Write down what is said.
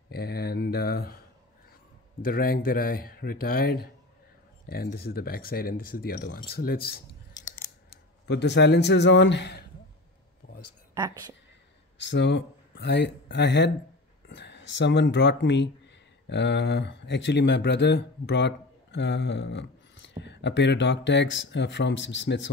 And the rank that I retired, and this is the back side, and this is the other one. So let's put the silencers on. Pause. Action. So I had someone brought me, actually my brother brought a pair of Dogtags from Smithsonian.